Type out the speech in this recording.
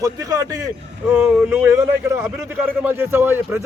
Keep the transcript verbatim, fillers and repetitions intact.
కొద్దిపాటి ఆ, నువ్వు ఏదైనా ఇక్కడ అభివృద్ధి కార్యక్రమాలు చేసావా? ఈ ప్రజ